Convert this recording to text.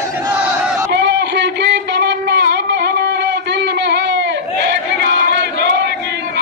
पड़ोसी की तमन्ना अब हमारे दिल में है। देखना है।